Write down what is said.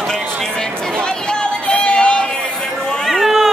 Thanksgiving. Happy holidays, everyone.